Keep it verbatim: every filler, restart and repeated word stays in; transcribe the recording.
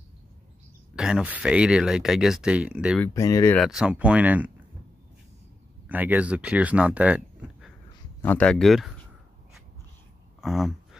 Kind of faded. Like, I guess they they repainted it at some point, and, and I guess the clear's not that not that good. Um.